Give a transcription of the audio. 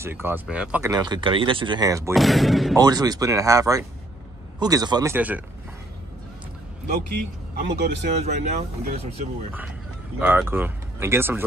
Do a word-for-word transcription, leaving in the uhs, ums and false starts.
Shit costs, man. Fucking damn cookie cutter. Eat that shit with your hands, boy. Oh, this way split it in half, right? Who gives a fuck? Let me see that shit. Low key, I'm gonna go to Sam's right now and get us some silverware. All right, cool. And get some.